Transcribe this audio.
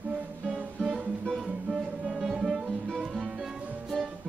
(no speech)